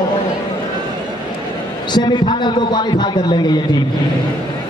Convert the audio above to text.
Semifinal को qualify कर लेंगे ये टीम।